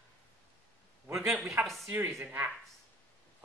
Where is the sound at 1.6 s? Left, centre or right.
Right.